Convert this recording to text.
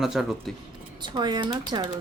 4 রত্তি। 6 আনা 4।